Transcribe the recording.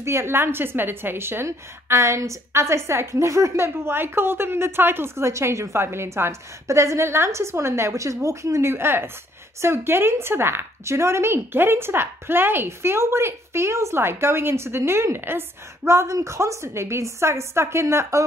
The Atlantis meditation. And as I said, I can never remember what I called them in the titles because I changed them 5 million times. But there's an Atlantis one in there, which is walking the new earth. So get into that. Do you know what I mean? Get into that. Play. Feel what it feels like going into the newness rather than constantly being stuck in the, oh